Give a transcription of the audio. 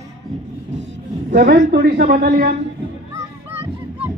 7th Odisha Battalion.